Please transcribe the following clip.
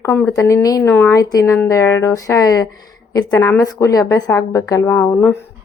ಇಟ್ಕೊಂಡ್ಬಿಡ್ತಾನೆ. ಇನ್ನೇನು ಆಯ್ತು, ಇನ್ನೊಂದು 2 ವರ್ಷ ಇರ್ತಾನೆ, ಆಮೇಲೆ ಸ್ಕೂಲಿಗೆ ಅಭ್ಯಾಸ ಆಗಬೇಕಲ್ವ ಅವನು.